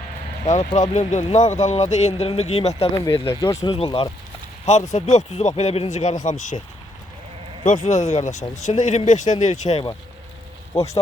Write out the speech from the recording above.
Yəni problem deyil. Nağd alınada endirimli qiymətlərdən verilir. Görürsünüz bunları. Hardasa 400-ü bax belə birinci qarın xam eşək. Görürsünüz əziz qardaşlar. İçində 25 dənə də erkəyi var. Boşda.